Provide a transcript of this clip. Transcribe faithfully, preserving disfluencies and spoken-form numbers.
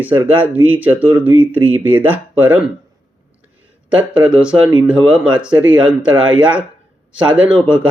નિસર્ગા દ્વિ ચતુર્દ્વિ ત્રિભેદા પરમ તત્પ્રદોષ નિહ્નવ માત્સર્યાંતરાયા સાધનોપઘાત.